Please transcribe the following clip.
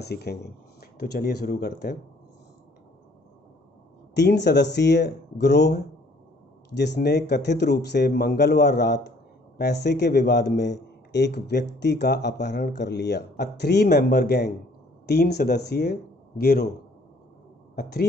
सीखेंगे। तो चलिए शुरू करते हैं। 3 सदस्यीय गिरोह जिसने कथित रूप से मंगलवार रात पैसे के विवाद में एक व्यक्ति का अपहरण कर लिया। अ 3 मेंबर गैंग, 3 सदस्यीय गिरोह। अ 3